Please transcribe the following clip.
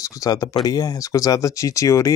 इसको ज़्यादा पड़ी है, इसको ज़्यादा चीची हो रही है।